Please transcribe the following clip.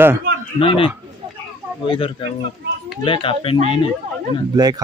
नहीं, नहीं, वो इधर का, वो black half pant में है ना, है ना? Black.